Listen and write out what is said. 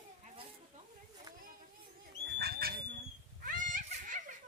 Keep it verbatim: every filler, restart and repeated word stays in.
Agora ficou tão grande, né?